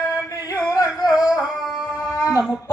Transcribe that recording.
நீ உறங்கோ. இந்த.